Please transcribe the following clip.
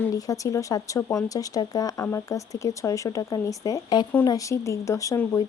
লেখা ছিল 750 টাকা, আমার কাছ থেকে 600 টাকা নিছে। এখন আসি দিগদর্শন বই।